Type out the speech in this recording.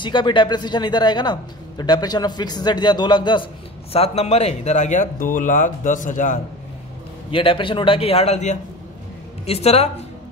इसी का भी डेप्रिसिएशन इधर आएगा ना, तो depreciation of fix asset दिया 2,10,000, 7 नंबर है, इधर आ गया 2,10,000। ये डेप्रिसिएशन उठा के यहाँ डाल दिया। इस तरह।